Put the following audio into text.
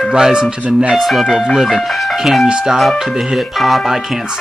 Rising to the next level of living. Can you stop to the hip hop? I can't.